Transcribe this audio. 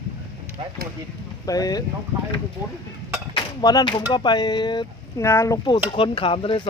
ไปตัวจิต ไป น้องคายอุบล วันนั้นผมก็ไป งานหลวงปู่สุคนขามทะเลส